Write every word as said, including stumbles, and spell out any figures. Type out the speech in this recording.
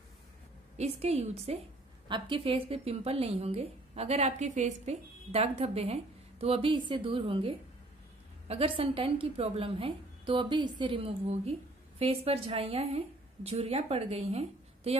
इसके यूज से आपके फेस पे पिंपल नहीं होंगे। अगर आपके फेस पे दाग धब्बे हैं तो वह भी इससे दूर होंगे। अगर सनटैन की प्रॉब्लम है तो वह भी इससे रिमूव होगी। फेस पर झाइयाँ हैं, झुर्रियाँ पड़ गई हैं तो यह।